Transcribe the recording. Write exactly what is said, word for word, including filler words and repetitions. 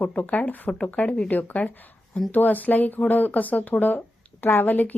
Photo काढ, photo काढ, video काढ. आणि तो असला की थोडं कसं थोडं ट्रॅव्हल.